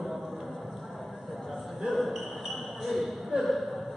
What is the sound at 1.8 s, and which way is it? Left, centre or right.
Basketball bounce, centre.